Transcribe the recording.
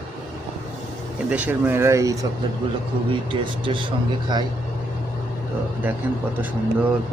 এদেশের মেয়েরা এই চকলেটগুলো খুবই টেস্টের সঙ্গে খায়। তো দেখেন কত সুন্দর।